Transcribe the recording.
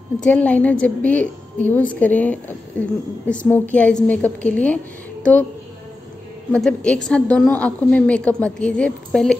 Jail liner जब भी use करें smoky eyes makeup के लिए तो मतलब एक साथ दोनों आंखों में मेकअप मत कीजिए, पहले।